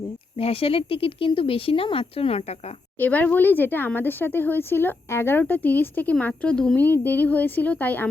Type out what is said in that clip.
ভ্যাসেলের ticket কিন্তু বেশি না, মাত্র 9 টাকা। এবার বলি যেটা আমাদের সাথে হয়েছিল, 11:30 থেকে মাত্র 2 মিনিট দেরি হয়েছিল, তাই।